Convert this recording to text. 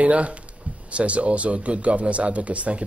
Says also a good governance advocate. Thank you.